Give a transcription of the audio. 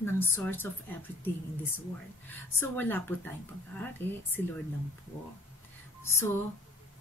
Ng source of everything in this world. So, wala po tayong pag-aari. Si Lord lang po. So,